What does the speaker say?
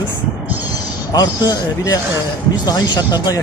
Artı bir de biz daha iyi şartlarda